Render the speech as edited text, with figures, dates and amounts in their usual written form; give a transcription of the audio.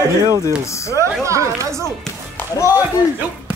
Meu Deus. Mais um.